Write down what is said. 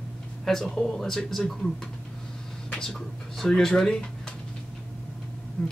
As a whole, as a group. As a group. So you guys ready?